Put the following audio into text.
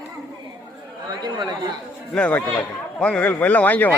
இல்லை, okay okay, வாங்க, எல்லாம் வாங்கிக்கோங்க.